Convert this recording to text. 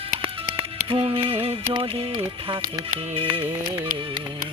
তুমি যদি থাকতে।